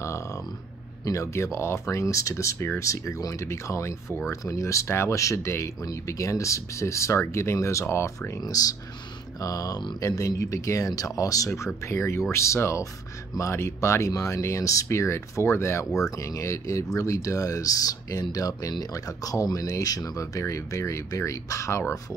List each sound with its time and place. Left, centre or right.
1.0 s speech: left
8.4 s speech: left
16.0 s speech: left